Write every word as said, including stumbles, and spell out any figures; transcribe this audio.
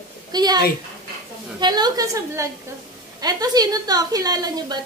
Kuya, Ay. Hello ka sa vlog ko. Eto, sino to? Kilala niyo ba?